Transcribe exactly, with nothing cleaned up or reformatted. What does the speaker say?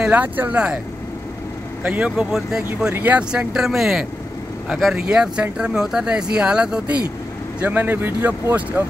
इलाज चल रहा है। कईयों को बोलते हैं कि वो रिहैब सेंटर में है। अगर रिहैब सेंटर में होता तो ऐसी हालत होती। जब मैंने वीडियो पोस्ट।